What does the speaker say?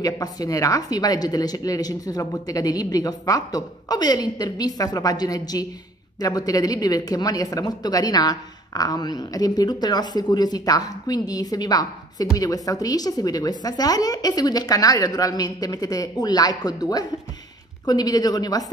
Vi appassionerà. Se vi va, leggete le recensioni sulla Bottega dei Libri che ho fatto o vedete l'intervista sulla pagina G della Bottega dei Libri, perché Monica è stata molto carina a riempire tutte le nostre curiosità. Quindi se vi va, seguite questa autrice, seguite questa serie e seguite il canale naturalmente, mettete un like o due, condividete con i vostri